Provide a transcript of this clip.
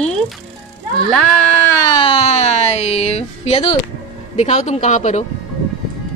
Life. Yadu दिखाओ तुम कहाँ पर हो।